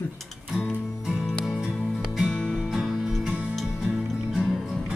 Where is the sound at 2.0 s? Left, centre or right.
Centre.